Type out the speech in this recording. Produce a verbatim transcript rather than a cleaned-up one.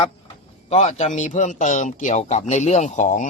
ก็จะมีเพิ่มเติมเกี่ยวกับในเรื่องของ